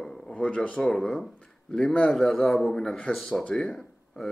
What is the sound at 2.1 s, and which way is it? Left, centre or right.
A man's voice, centre.